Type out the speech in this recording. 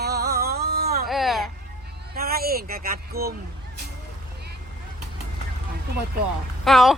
เออ ถ้าเองกะกัดกลุ่ม ก็มาต่อ เอา